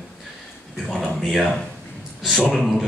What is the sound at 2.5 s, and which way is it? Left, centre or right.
Speech, centre.